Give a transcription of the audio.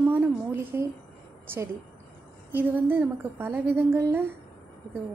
மூலிகை செடி. இது வந்து நமக்கு பல விதங்களில் இது.